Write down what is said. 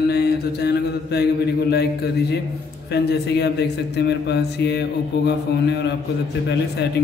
नए हैं तो चैनल को सब्सक्राइब, वीडियो को लाइक कर दीजिए। फ्रेंड्स, जैसे कि आप देख सकते हैं मेरे पास ये ओप्पो का फ़ोन है और आपको सबसे पहले सेटिंग।